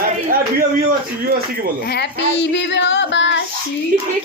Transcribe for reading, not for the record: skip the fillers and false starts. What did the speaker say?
বিয়ে বাসি, বিয়ে বাসি কি বলো? হ্যাপি বিবাহবার্ষিকী।